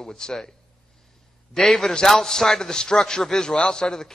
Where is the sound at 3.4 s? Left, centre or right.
Left.